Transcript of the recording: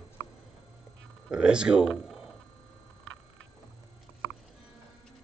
Let's go.